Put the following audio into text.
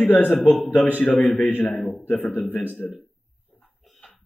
You guys have booked the WCW invasion angle different than Vince did?